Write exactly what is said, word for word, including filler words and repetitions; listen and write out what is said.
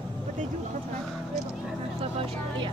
But they do professional. They have a professional. Yeah.